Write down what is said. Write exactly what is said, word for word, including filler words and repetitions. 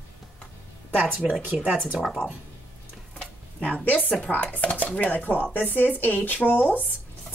That's really cute. That's adorable. Now this surprise looks really cool. This is a Trolls.